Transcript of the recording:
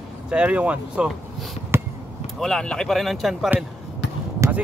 Sa area 1. So, wala, ang laki pa rin ng tiyan pa rin. Kasi